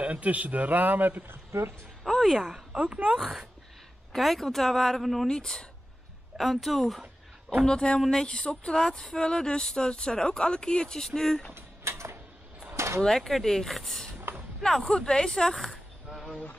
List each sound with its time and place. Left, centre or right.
0.0 s a man's voice: right
1.2 s speech: right
2.0 s music: centre
2.3 s speech: centre
2.7 s speech: right
3.2 s speech: centre
4.1 s a woman's voice: centre
5.3 s speech: centre
6.3 s a woman's voice: centre
7.6 s speech: centre
11.5 s a sound: right
13.0 s speech: centre
14.3 s a sound: right
14.6 s speech: centre